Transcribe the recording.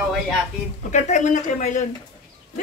Ay akin. Magkantay mo na kay Mylon.